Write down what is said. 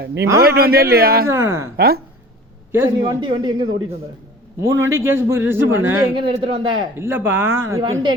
நீ போயிட்டு வந்தியா இல்லையா? ஆ? கேஸ். நீ வண்டி எங்க ஓட்டிட்டு வந்த? 3 வண்டி கேஸ் போய் ரிஜிஸ்டர் பண்ண. வண்டி எங்க எடுத்துட்டு வந்த? இல்லப்பா. நீ வண்டி.